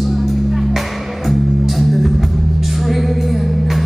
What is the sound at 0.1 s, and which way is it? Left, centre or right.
Music, centre.